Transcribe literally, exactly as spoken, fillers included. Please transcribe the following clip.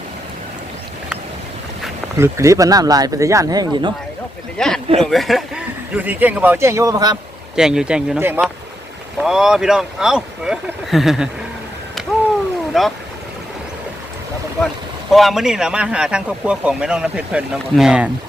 ลึกดีปานน้ำลายเป็นตาย่านแห้งดีเนาะ เนาะเป็นตาย่านพี่น้องเอ้ยอยู่ที่เก่งกระเป๋าแจ้งอยู่บ่ครับ แจ้งอยู่แจ้งอยู่เนาะ แจ้งบ่ บ่พี่น้องเอ้า เนาะ รับก่อนเพราะว่ามื้อนี้น่ะมาหาทางครอบครัวของแม่น้องน้ำเพชรเพิ่นเนาะ แม่น